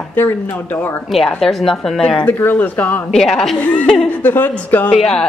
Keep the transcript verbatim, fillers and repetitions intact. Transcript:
There is no door. Yeah, there's nothing there. The, the grill is gone. Yeah. The hood's gone. Yeah.